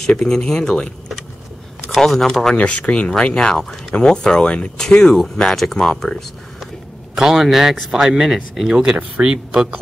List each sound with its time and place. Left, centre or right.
0.0 s speech: centre
1.9 s speech: centre
2.5 s speech: left; by 6.7 s centre
7.2 s speech: centre